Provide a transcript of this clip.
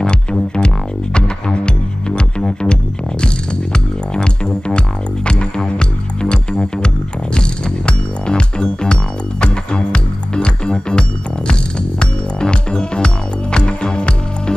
(no speech)